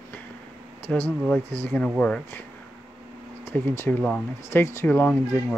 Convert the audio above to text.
Doesn't look like this is going to work. It's taking too long. If it takes too long, it didn't work.